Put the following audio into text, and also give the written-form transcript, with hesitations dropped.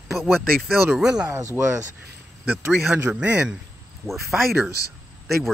But what they failed to realize was the 300 men were fighters. They were